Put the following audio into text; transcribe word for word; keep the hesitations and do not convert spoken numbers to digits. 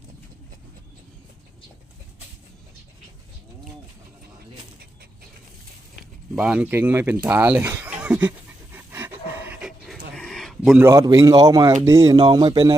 บ้านเก่งไม่เป็นตาเลย บุญรอดวิ่งออกมาดีน้องไม่เป็น